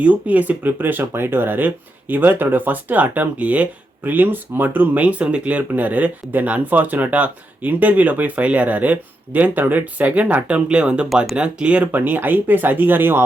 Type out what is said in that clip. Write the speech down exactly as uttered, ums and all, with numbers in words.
UPSC preparation பண்ணிட்டு வராரு. இவர் தன்னுடைய ஃபஸ்ட்டு அட்டம்ப்ட்லேயே ப்ரிலிம்ஸ் மற்றும் மெயின்ஸ் வந்து கிளியர் பண்ணாரு. தென் அன்ஃபார்ச்சுனேட்டாக இன்டர்வியூவில் போய் ஃபெயில் ஆறாரு. தென் தன்னுடைய செகண்ட் அட்டம்ப்ட்லேயே வந்து பார்த்தீங்கன்னா கிளியர் பண்ணி ஐபிஎஸ் அதிகாரியும்.